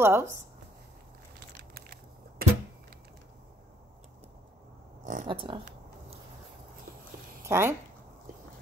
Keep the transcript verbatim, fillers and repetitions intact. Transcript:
Gloves. That's enough. Okay.